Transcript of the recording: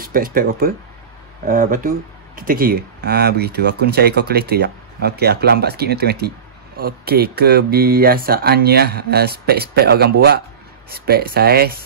Spek-spek berapa. Lepas tu kita kira. Ha, begitu. Aku nak cari kalkulator jap. Okey, aku lambat sikit matematik. Okey, kebiasaannya spek-spek orang buat, spek saiz.